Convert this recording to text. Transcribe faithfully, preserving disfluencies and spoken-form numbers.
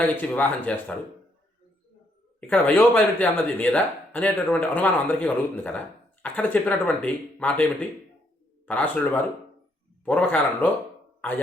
ఇచ్చి వివాహం చేస్తాడు? ఇక్కడ వయోపరిమితి అన్నది లేదా అనేటటువంటి అనుమానం అందరికీ కలుగుతుంది కదా. అక్కడ చెప్పినటువంటి మాట ఏమిటి? పరాశరుల వారు పూర్వకాలంలో ఆయా